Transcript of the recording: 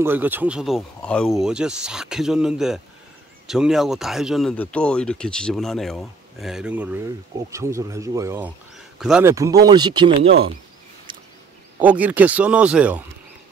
거 이거 청소도 아유 어제 싹 해줬는데 정리하고 다 해줬는데 또 이렇게 지저분하네요. 예, 이런 거를 꼭 청소를 해주고요. 그 다음에 분봉을 시키면요, 꼭 이렇게 써놓으세요.